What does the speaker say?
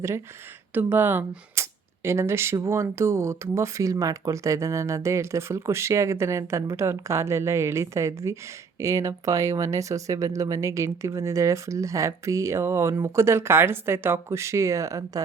ತುಂಬ ಏನಂದರೆ ಶಿವು ಅಂತೂ ತುಂಬ ಫೀಲ್ ಮಾಡ್ಕೊಳ್ತಾ ಇದ್ದೆ. ನಾನು ಅದೇ ಹೇಳ್ತೆ, ಫುಲ್ ಖುಷಿಯಾಗಿದ್ದಾನೆ ಅಂತ ಅಂದ್ಬಿಟ್ಟು ಅವ್ನ ಕಾಲೆಲ್ಲ ಎಳೀತಾ ಇದ್ವಿ. ಏನಪ್ಪ ಈ ಮನೆ ಸೊಸೆ ಬಂದ್ಲು, ಮನೆಗೆ ಹೆಂಡ್ತಿ ಬಂದಿದ್ದಾಳೆ, ಫುಲ್ ಹ್ಯಾಪಿ. ಅವನ ಮುಖದಲ್ಲಿ ಕಾಣಿಸ್ತಾ ಇತ್ತು ಆ ಖುಷಿ ಅಂತ.